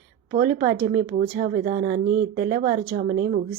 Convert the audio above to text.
పోలిపాడ్యమి పూజా విధానాన్ని తెల్లవారుజామునే.